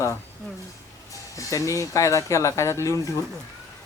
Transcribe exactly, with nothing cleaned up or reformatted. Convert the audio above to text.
तर त्यांनी कायदा केला, कायद्यात लिहून ठेवलं.